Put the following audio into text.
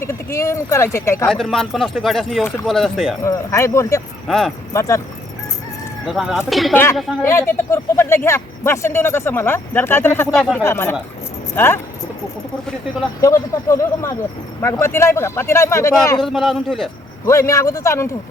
तिकडे तिकडे येऊन करायचे काय काम? काय तर मानपण असतो गाड्यासनी, व्यवस्थित बोलायचं असतं या. हाय बोलते. हा. बचा. जर सांगा आता किती काम तुला सांगा. घ्या, ते तर खुरपं पडलं, घ्या. भाषण देऊ नका मला जर काय तर हात लागू दे कुठं सांगायला कामाला. तुम्हाला? हा. कुठं कुठं खुरपं दिसतंय तुला? तेव्हा तिथं ठेवलं का मागं मागं पातीला आहे बघा, पातीला आहे मागं घ्या. खुरपं अगोदरच मला आणून ठेवल्यास. होय, मी अगोदरच आणून ठेवतो.